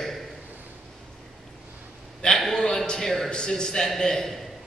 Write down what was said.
That war on terror since that day.